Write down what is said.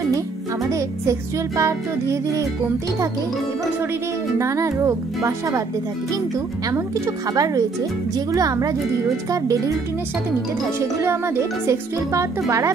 জন্যে আমাদের সেক্সুয়াল পাওয়ার তো ধীরে ধীরে কমতেই থাকে এবং শরীরে নানা রোগ বাসা বাঁধতে থাকে। কিন্তু এমন কিছু খাবার রয়েছে যেগুলো আমরা যদি রোজকার ডেলি রুটিনের সাথে নিতে থাকি, সেগুলো আমাদের সেক্সুয়াল পাওয়ার তো বাড়াবে।